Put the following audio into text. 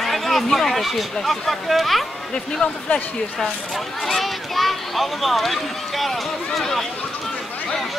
Niemand heeft hier een flesje staan. Er heeft niemand een flesje hier staan. Allemaal, hè?